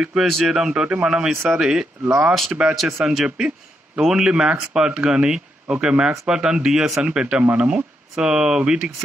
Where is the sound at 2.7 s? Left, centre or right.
Centre.